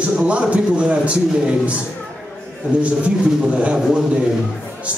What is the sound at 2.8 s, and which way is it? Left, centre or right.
Speech, right.